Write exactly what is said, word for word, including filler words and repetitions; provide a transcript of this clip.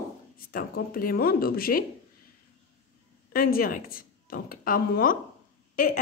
C'est un complément d'objet indirect. Donc à moi. Et.